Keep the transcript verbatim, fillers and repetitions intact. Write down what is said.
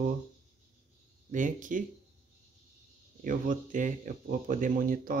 Bem aqui, eu vou ter, eu vou poder monitorar.